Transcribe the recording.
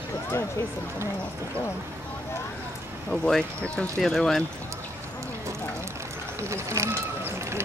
It's gonna chase him. Somebody wants to kill him. Oh boy, here comes the other one. Uh-oh. See this one?